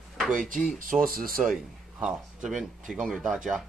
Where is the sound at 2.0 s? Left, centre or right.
Centre.